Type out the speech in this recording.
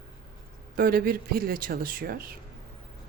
Böyle bir pille çalışıyor.